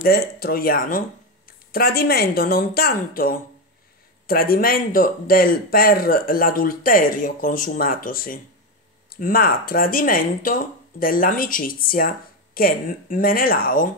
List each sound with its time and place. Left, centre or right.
0.1 s speech: left